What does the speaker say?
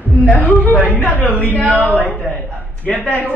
No. Bro, you're not going to leave me on like that. Get back.